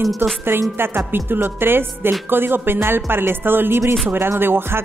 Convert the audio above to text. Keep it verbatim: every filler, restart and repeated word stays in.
treinta, capítulo tres del Código Penal para el Estado Libre y Soberano de Oaxaca.